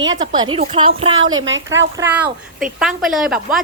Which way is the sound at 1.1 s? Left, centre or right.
Right.